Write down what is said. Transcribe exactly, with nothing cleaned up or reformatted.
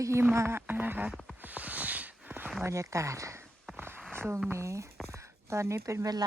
หิมะนะคะ บรรยากาศ ช่วงนี้ ตอนนี้เป็นเวลา